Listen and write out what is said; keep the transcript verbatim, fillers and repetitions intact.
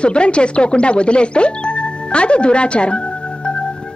శుభ్రం చేసుకోకుండా వదిలేస్తే అది దురాచారం.